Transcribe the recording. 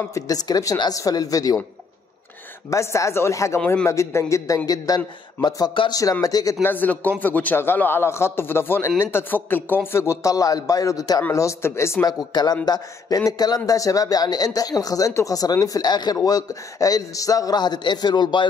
في ال description أسفل الفيديو. بس عايز أقول حاجة مهمة جدا جدا جدا، ما تفكرش لما تيجي تنزل ال config وتشغله على خط فودافون ان انت تفك ال config وتطلع ال payload وتعمل host باسمك والكلام ده، لأن الكلام ده يا شباب يعني انتوا الخسرانين في الآخر، والثغره هتتقفل وال payload.